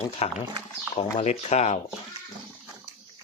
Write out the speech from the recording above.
ถังของเมล็ดข้าว